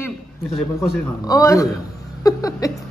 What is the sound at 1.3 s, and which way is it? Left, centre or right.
A woman's voice, centre.